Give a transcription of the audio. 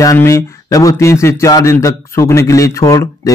में लगभग 3 से 4 दिन तक सूखने के लिए छोड़ दे।